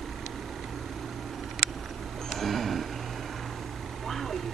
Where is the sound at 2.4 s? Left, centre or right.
Centre.